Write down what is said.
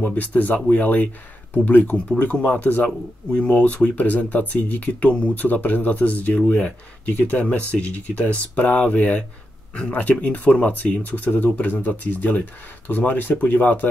Abyste zaujali publikum. Publikum máte zaujmout svoji prezentací díky tomu, co ta prezentace sděluje, díky té message, díky té zprávě a těm informacím, co chcete tou prezentací sdělit. To znamená, když se podíváte,